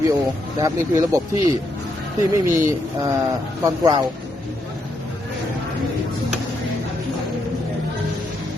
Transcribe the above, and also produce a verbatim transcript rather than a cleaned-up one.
V O นะครับ นี่คือระบบที่ ที่ไม่มี non ground.